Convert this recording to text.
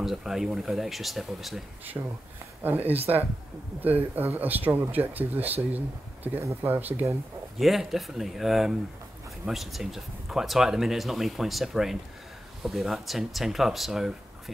As a player, you want to go that extra step, obviously. Sure. And is that a strong objective this season, to get in the playoffs again? Yeah, definitely. I think most of the teams are quite tight at the minute. There's not many points separating, probably about 10 clubs. So I think